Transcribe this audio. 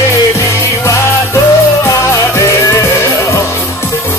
B-Y-O-R-L.